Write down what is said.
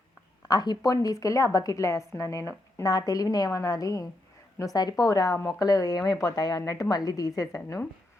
ఆ హిప్పోని తీసుకెళ్ళి ఆ బకెట్లో వేస్తున్నాను నేను. నా తెలివిని ఏమనాలి, నువ్వు సరిపోవురా, మొక్కలు ఏమైపోతాయో అన్నట్టు మళ్ళీ తీసేశాను.